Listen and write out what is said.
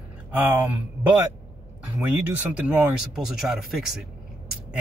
But when you do something wrong, you're supposed to try to fix it.